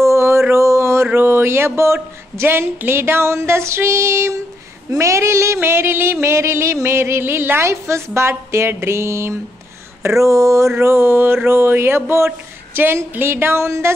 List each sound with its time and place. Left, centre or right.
0.0 s mantra: right
1.1 s a sound: right
2.3 s speech: right
10.8 s speech: right